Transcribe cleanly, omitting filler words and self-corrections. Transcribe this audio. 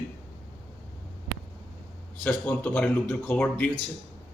শেষ পর্যন্ত বাড়ির লোকদের খবর দিয়েছে।